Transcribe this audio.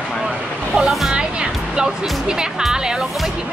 ผลไม้เนี่ยเราชิมที่แม่ค้าแล้วเราก็ไม่ชิม